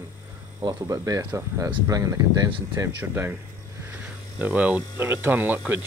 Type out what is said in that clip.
A little bit better. It's bringing the condensing temperature down. The return liquid.